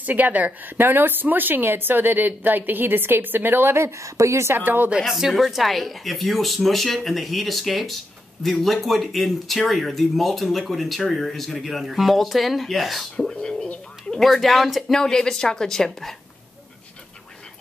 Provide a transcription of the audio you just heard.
Together. Now, no smushing it so that it, like, the heat escapes the middle of it, but you just have to hold it super tight. If you smush it and the heat escapes, the liquid interior, the molten liquid interior is going to get on your hands. Molten? Yes. We're down to, no, David's chocolate chip.